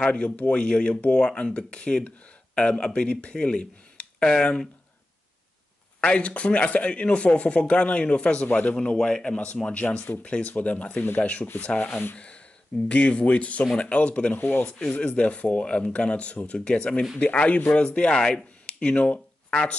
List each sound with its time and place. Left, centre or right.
0.0 s speech: left
5.9 s speech: left
8.9 s speech: centre; by 10.1 s left
10.1 s speech: left
11.9 s speech: left
12.8 s speech: left
14.3 s speech: left
14.9 s speech: left